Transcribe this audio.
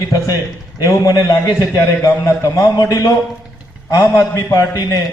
થશે એવું મને લાગે છે. ત્યારે ગામના તમામ વડીલો આમ આદમી પાર્ટીને.